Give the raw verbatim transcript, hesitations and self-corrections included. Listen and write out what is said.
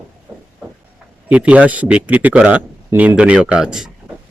ইতিহাস বিকৃতি করা নিন্দনীয় কাজ।